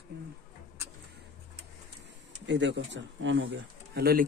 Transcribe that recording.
ये देखो sir on हो गया, हेलो।